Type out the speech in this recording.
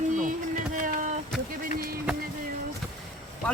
힘내세요. 도깨비님 힘내세요.